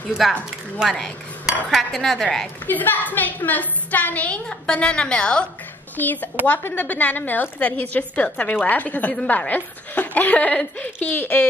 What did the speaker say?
You got one egg. Crack another egg. He's about to make the most stunning banana milk. He's whopping the banana milk that he's just spilt everywhere because he's embarrassed. And he